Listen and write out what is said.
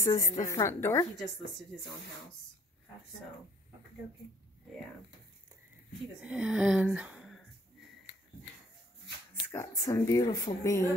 This is the front door. He just listed his own house. So, Okay. Yeah. He doesn't And it's got some beautiful beams.